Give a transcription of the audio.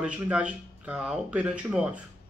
Legitimidade tal perante o imóvel.